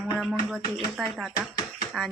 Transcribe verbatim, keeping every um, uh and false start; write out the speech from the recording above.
मग ते येत आहेत आता. आणि.